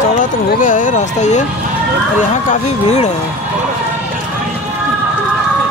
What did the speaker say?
चौड़ा तो हो गया है रास्ता ये, और यहाँ काफ़ी भीड़ है।